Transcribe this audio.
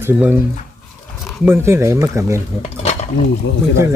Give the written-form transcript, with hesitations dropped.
สิเบิ่ง เบิ่งจังไดมันก็แม่นหก เบิ่งจังได